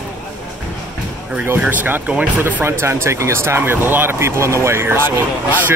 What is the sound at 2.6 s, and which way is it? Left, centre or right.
Speech, right.